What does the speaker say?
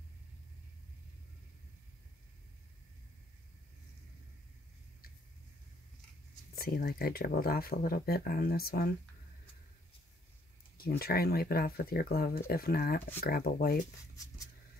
See, like I dribbled off a little bit on this one. You can try and wipe it off with your glove. If not, grab a wipe.